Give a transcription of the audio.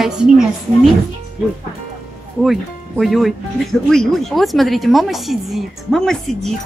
Меня сними. Ой. Ой, ой, ой. Ой, ой. Вот, смотрите, мама сидит. Мама сидит.